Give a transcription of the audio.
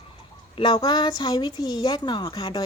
เราก็ใช้วิธีแยกหน่อค่ะโดย